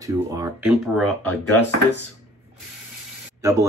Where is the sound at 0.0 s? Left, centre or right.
Centre.